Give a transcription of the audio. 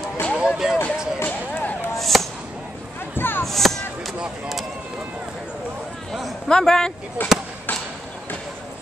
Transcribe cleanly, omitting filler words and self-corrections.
All down here, sir. Just knock it off. Come on, Brian.